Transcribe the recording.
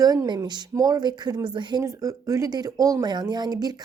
Dönmemiş, mor ve kırmızı, henüz ölü deri olmayan, yani bir